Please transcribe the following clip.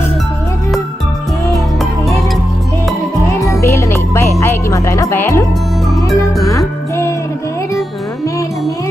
Bell नहीं, बै, ऐ की मात्रा है ना, बैल। बेर बेर, मेल मेल।